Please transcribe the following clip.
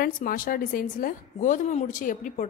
Friends, மாஷா டிசைன்ஸில் கோதுமை முடிச்சு எப்படி போடுறது.